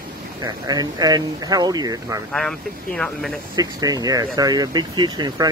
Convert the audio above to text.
Yeah, and how old are you at the moment? I am 16 at the minute. 16, yeah. So you have a big future in front.